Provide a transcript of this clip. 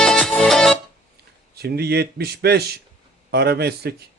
Şimdi 75 RMS'lik.